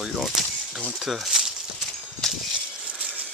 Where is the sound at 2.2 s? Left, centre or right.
Centre.